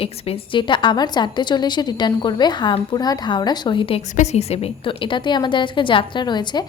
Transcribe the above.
Express, যেটা আবার 4:40-এ return করবে রামপুরহাট হাওড়া শহীদ এক্সপ্রেস হিসেবে। তো এটাতেই আমাদের আজকে যাত্রা রয়েছে।